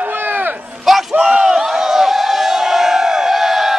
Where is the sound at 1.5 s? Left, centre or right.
Centre.